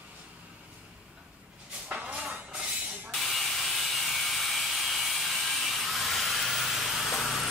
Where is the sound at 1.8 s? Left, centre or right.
Right.